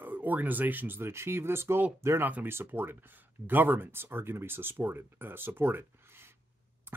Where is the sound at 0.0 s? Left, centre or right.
Right.